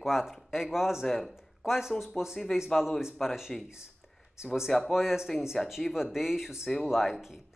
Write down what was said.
4 é igual a zero. Quais são os possíveis valores para x? Se você apoia esta iniciativa, deixe o seu like.